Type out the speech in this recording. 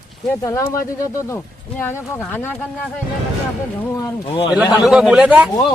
તે તલાવ બાજુ જતો હતો અને આને કોક હાના કરી નાખે, એના કરતા આપણે ઘણું સારું. એટલે તમે કોઈ બોલે તા?